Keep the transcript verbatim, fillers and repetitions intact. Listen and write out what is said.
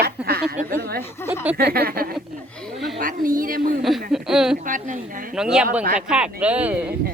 ถ่าแล้วก็เลย มันปัดนี้ได้มือมันน่ะ เออ ปัดนั่นไง น้องเยี่ยมเบิ่งคักๆเด้อ